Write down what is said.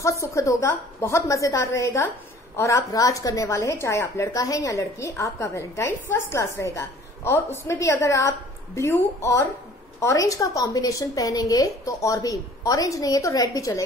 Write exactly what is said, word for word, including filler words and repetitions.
बहुत सुखद होगा, बहुत मजेदार रहेगा और आप राज करने वाले हैं, चाहे आप लड़का हैं या लड़की, आपका Valentine first class रहेगा। और उसमें भी अगर आप ब्लू और ऑरेंज का कॉम्बिनेशन पहनेंगे तो और भी, ऑरेंज नहीं है तो रेड भी चलेगा।